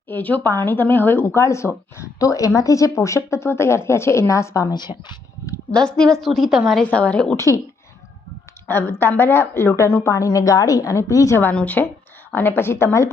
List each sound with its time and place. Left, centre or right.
0.1 s speech: left
2.1 s a woman's voice: left
4.7 s a woman's voice: left
5.7 s a woman's voice: centre
6.8 s a woman's voice: centre
7.3 s a woman's voice: left
8.6 s a woman's voice: left
11.5 s a woman's voice: centre; by 13.1 s left